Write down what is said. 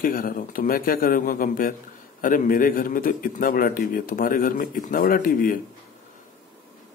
के घर आ रहा हूँ, तो मैं क्या करूँगा कंपेयर, अरे मेरे घर में तो इतना बड़ा टीवी है, तुम्हारे घर में इतना बड़ा टीवी है।